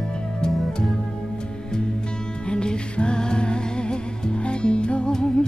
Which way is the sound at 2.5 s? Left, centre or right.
Left.